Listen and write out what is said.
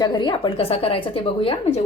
घरी आपण कसा करायचा ते बघूया. म्हणजे.